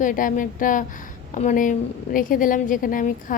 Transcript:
তো এটা আমি একটা মানে রেখে দিলাম যেখানে আমি খাই।